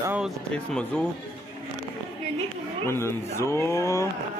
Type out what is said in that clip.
Aus, drehst du mal so. Und dann so.